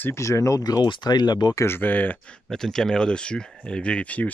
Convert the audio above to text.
Puis j'ai une autre grosse trail là-bas que je vais mettre une caméra dessus et vérifier.